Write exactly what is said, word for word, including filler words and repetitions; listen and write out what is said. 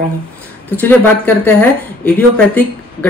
तो चलिए बात करते हैं इडियोपैथिक।